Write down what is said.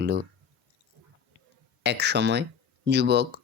এক সময় যুবক।